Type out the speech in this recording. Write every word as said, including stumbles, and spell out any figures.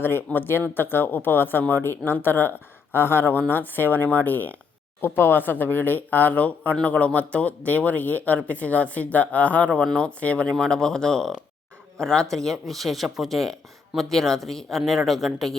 ಆದರೆ ಮಧ್ಯಾಹ್ನ ತನಕ ಉಪವಾಸ ಮಾಡಿ ನಂತರ ಆಹಾರವನ್ನು ಸೇವನೆ ಮಾಡಿ. ಉಪವಾಸದ ವೇಳೆ ಹಾಲು, ಹಣ್ಣುಗಳು ಮತ್ತು ದೇವರಿಗೆ ಅರ್ಪಿಸಿದ ಸಿದ್ಧ ಆಹಾರವನ್ನು ಸೇವನೆ ಮಾಡಬಹುದು. ರಾತ್ರಿಯ ವಿಶೇಷ ಪೂಜೆ ಮಧ್ಯರಾತ್ರಿ ಹನ್ನೆರಡು ಗಂಟೆಗೆ.